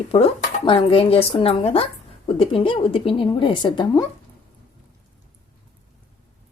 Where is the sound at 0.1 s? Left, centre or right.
Left.